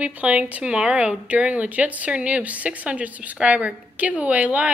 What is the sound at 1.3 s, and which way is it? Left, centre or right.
A woman's voice, right.